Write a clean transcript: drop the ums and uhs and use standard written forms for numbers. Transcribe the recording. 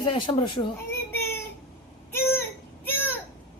Fashion ബ്രഷോ?